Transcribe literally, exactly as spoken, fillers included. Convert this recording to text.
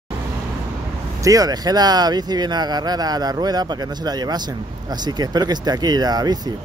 Tío, dejé la bici bien agarrada a la rueda para que no se la llevasen. Así que espero que esté aquí la bici.